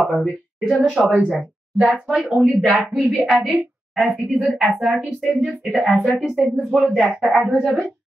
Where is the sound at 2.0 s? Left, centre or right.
Centre.